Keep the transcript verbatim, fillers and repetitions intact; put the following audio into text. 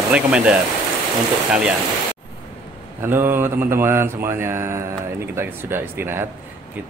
Recommended untuk kalian. Halo teman-teman semuanya, ini kita sudah istirahat. Kita